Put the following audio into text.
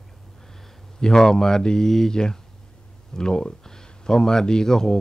ยี่ห้อมาดีจ้ะ โหล พอมาดีก็โห